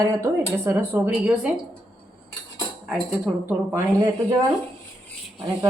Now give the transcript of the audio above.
હતો એટલે સરસ ઓગળી ગયો છે. આ રીતે થોડુંક થોડું પાણી લેતું જવાનું અને.